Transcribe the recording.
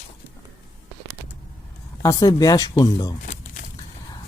আছে ব্যাসকুণ্ড।